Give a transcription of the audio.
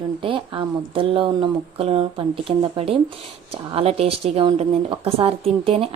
ఉంటే ఆ ముద్దల్లో ఉన్న ముక్కలు పంటి కింద పడి చాలా టేస్టీగా ఉంటుందండి. ఒక్కసారి తింటేనే.